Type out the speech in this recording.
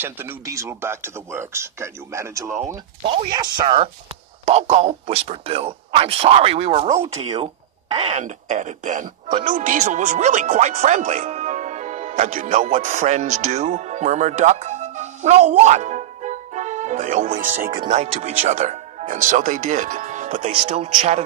Sent the new diesel back to the works. Can you manage alone? Oh, yes, sir. Boko, whispered Bill, I'm sorry we were rude to you. And, added Ben, the new diesel was really quite friendly. And you know what friends do? Murmured Duck. No, what? They always say goodnight to each other. And so they did, but they still chatted.